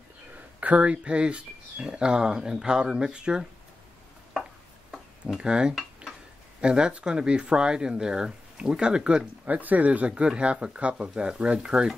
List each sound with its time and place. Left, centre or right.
0.6 s speech: right
5.4 s speech: centre
9.6 s speech: right